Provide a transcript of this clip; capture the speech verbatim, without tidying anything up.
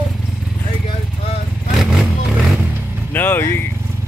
There you go. Uh, a little bit. No, you.